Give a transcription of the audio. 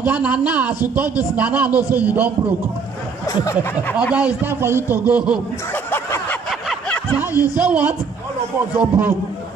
Oga, na now as you talk this, na now I know say you don broke. Oga, it's time for you to go home. Sir, you say what? All of us don broke.